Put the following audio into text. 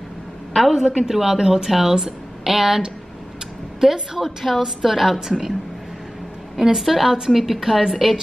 I was looking through all the hotels and this hotel stood out to me. And it stood out to me because it